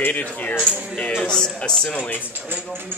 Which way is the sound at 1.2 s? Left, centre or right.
Centre.